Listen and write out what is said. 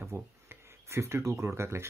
वो 52 करोड़ का कलेक्शन।